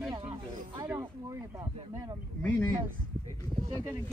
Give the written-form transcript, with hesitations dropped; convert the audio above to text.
Yeah, I don't worry about momentum. Me neither. Because they're gonna